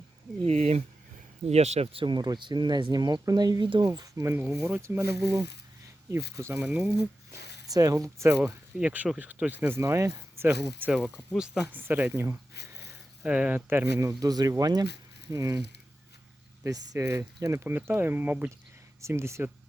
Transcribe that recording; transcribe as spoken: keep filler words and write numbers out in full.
І я ще в цьому році не знімав про неї відео, в минулому році в мене було і в позаминулому. Це голубцева, якщо хтось не знає, це голубцева капуста середнього е, терміну дозрівання. М, Десь, е, я не пам'ятаю, мабуть, сімдесят.